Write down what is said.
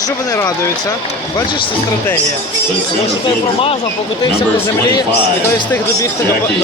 Що вони радуються? Бачиш, це стратегія. Тому що той промазав, покотився по землі, і той встиг добігти до